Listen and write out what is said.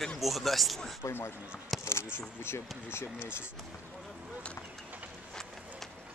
Как Бог даст. Поймать можно. Это в учебные часы.